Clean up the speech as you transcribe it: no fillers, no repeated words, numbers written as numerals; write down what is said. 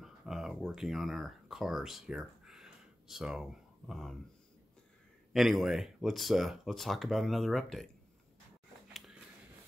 Working on our cars here. So anyway, let's talk about another update.